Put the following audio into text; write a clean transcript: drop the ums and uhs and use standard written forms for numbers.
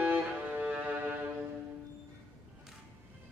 (no speech)